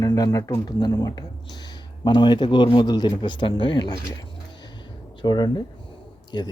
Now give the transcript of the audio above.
అన్నట్టు ఉంటుందన్నమాట. మనమైతే గోరుముద్దలు తినిపిస్తాంగా ఇలాగే. చూడండి ఇది.